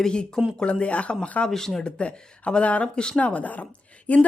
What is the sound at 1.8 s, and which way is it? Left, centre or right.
Speech, left.